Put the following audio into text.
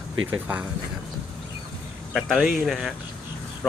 ผลิตไฟฟ้านะครับ แบตเตอรี่นะฮะ